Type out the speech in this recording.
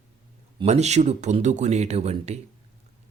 మనుష్యుడు పొందుకునేటువంటి.